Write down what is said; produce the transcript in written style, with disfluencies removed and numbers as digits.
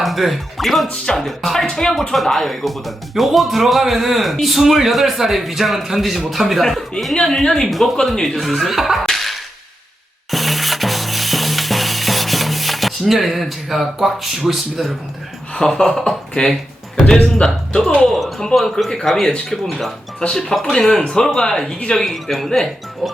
안 돼. 이건 진짜 안 돼요. 차라리 청양고추가 나아요, 이거보다는. 요거 들어가면은 28살의 위장은 견디지 못합니다. 1년 1년이 무겁거든요, 이제 슬슬. 진열이는 제가 꽉 쥐고 있습니다, 여러분들. 오케이. 결정했습니다. 저도 한번 그렇게 감히 예측해봅니다. 사실 파뿌리는 서로가 이기적이기 때문에.